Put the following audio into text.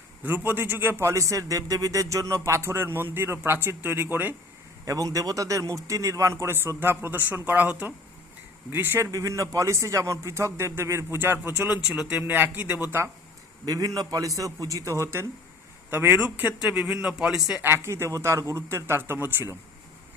ধ্রুপদী যুগে পলিসের দেবদেবীদের জন্য পাথরের মন্দির ও প্রাচীর তৈরি করে এবং দেবতাদের মূর্তি নির্মাণ করে শ্রদ্ধা প্রদর্শন করা হতো। গ্রীসের বিভিন্ন পলিসে যেমন পৃথক দেবদেবীর পূজার প্রচলন ছিল, তেমনি একই দেবতা বিভিন্ন পলিসেও পূজিত হতেন। তবে এরূপ ক্ষেত্রে বিভিন্ন পলিসে একই দেবতার গুরুত্বের তারতম্য ছিল।